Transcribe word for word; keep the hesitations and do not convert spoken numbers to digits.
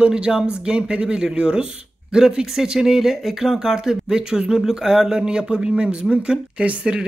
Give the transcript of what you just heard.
Kullanacağımız gamepad'i belirliyoruz. Grafik seçeneğiyle ekran kartı ve çözünürlük ayarlarını yapabilmemiz mümkün. Testleri.